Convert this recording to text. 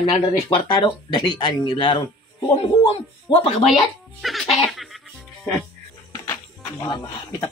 Nana rin kwarta do. Dalian ni laron. Huwam huwam. Wa pa kabayad. Kita.